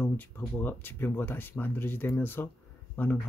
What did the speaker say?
집행부가 다시 만들어지면서 많은.